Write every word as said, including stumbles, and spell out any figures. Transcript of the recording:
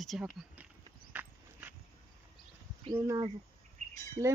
हो का, लय नाजूक. लय.